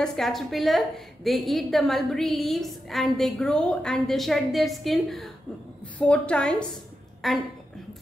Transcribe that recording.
Caterpillar, they eat the mulberry leaves and they grow and they shed their skin 4 times and